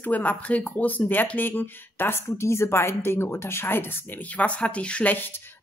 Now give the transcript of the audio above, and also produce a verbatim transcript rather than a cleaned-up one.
Du im April großen Wert legen, dass du diese beiden Dinge unterscheidest, nämlich was hat dich schlecht